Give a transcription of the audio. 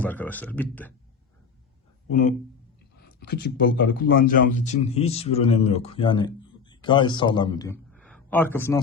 Arkadaşlar. Bitti. Bunu küçük balıklarda kullanacağımız için hiçbir önemi yok. Yani gayet sağlam bir düğüm. Arkasından.